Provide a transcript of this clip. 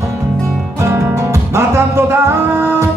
Ma tanto tanto.